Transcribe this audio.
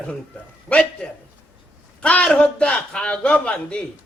হুনতো, বুঝছেন? কার হদ্দা খাও গো বান্দি।